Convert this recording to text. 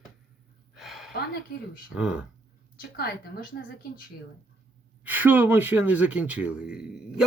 Пане Кирющенко, А. чекайте, ми ж не закінчили. Що ми ще не закінчили? Я